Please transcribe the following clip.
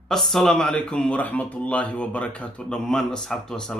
Asalaamu calaykum waraxmatullaahi wabarakaatu. Dhammaan asxaabta waa.